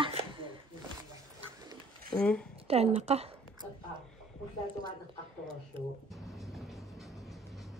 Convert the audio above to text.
Taannaqa.